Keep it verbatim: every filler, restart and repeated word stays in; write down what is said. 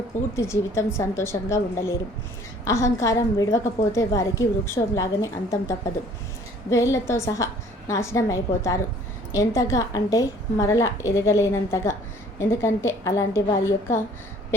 పూర్తి జీవితం సంతోషంగా ఉండలేరు. అహంకారం విడవకపోతే వారికి వృక్షంలాగానే అంతం తప్పదు. వేళ్లతో సహా నాశనం అయిపోతారు. ఎంతగా అంటే మరలా ఎదగలేనంతగా. ఎందుకంటే అలాంటి వారి యొక్క.